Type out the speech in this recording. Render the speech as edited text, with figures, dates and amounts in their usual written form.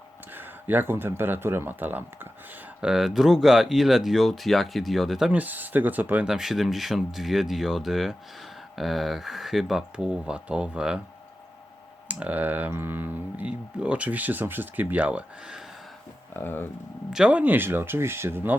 Jaką temperaturę ma ta lampka. Druga, ile diod, jakie diody. Tam jest, z tego co pamiętam, 72 diody, chyba półwatowe. I oczywiście są wszystkie białe. Działa nieźle, oczywiście. No.